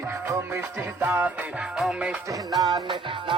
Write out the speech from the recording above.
ও মিষ্টি দাদি, ও মিষ্টি নানি।